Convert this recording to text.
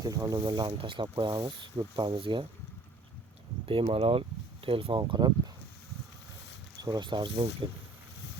Telefon nomerlarini tashlab qo'yamiz gruppamizga. Bemalol telefon qilib so'rashlaringiz mumkin.